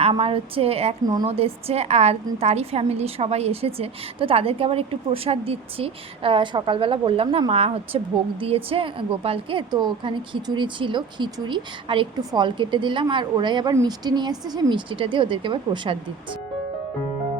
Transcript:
আমার হচ্ছে এক ননদ এসছে আর তারই ফ্যামিলির সবাই এসেছে, তো তাদেরকে আবার একটু প্রসাদ দিচ্ছি। সকালবেলা বললাম না মা হচ্ছে ভোগ দিয়েছে গোপালকে, তো ওখানে খিচুড়ি ছিল, খিচুড়ি আর একটু ফল কেটে দিলাম, আর ওরাই আবার মিষ্টি নিয়ে এসছে, সেই মিষ্টিটা দিয়ে ওদেরকে আবার প্রসাদ দিচ্ছি।